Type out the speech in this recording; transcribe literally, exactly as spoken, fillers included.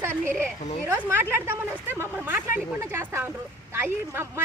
Sir మీరే ఈ రోజు మాట్లాడదామని వస్తే మమ్మల్ని మాట్లాడకుండా చేస్తా ఉన్నారు. అవి మా.